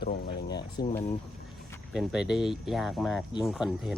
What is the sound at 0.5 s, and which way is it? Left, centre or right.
Speech, centre.